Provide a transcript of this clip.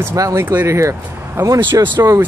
It's Matt Linklater here. I want to share a story with